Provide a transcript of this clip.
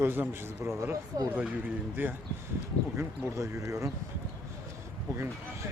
Özlemişiz buraları. Burada yürüyeyim diye. Bugün burada yürüyorum. Bugün.